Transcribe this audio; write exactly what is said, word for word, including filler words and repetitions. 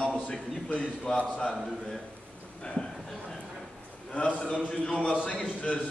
Mama said, "Can you please go outside and do that?" And I said, "Don't you enjoy my singing?" She says,